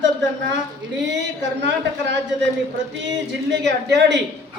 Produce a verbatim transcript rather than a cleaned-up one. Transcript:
ಅಂಥದ್ದನ್ನು ಇಡೀ ಕರ್ನಾಟಕ ರಾಜ್ಯದಲ್ಲಿ ಪ್ರತಿ ಜಿಲ್ಲೆಗೆ ಅಡ್ಡಾಡಿ.